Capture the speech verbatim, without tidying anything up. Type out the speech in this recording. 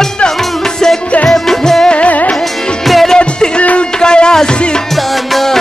दम से कैम है मेरे दिल का आस्ताना।